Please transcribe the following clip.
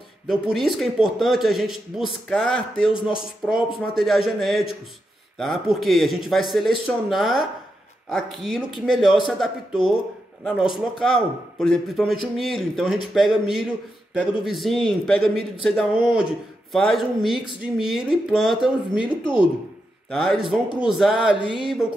Então, por isso que é importante a gente buscar ter os nossos próprios materiais genéticos, tá? Porque a gente vai selecionar aquilo que melhor se adaptou no nosso local. Por exemplo, principalmente o milho. Então, a gente pega milho, pega do vizinho, pega milho de sei da onde, faz um mix de milho e planta os milho tudo, tá? Eles vão cruzar ali, vão